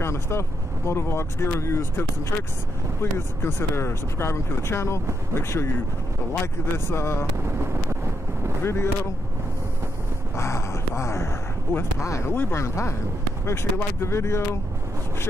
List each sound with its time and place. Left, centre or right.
0.0 s speech: left
8.6 s speech: left
10.3 s a sound: left
12.0 s speech: left